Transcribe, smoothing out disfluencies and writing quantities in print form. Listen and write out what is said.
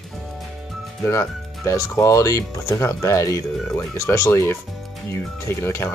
They're not best quality, but they're not bad either. Like, especially if you take into account